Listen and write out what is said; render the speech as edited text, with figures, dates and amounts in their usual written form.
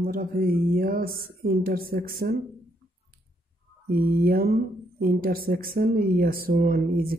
Number of S intersection M intersection S1 is.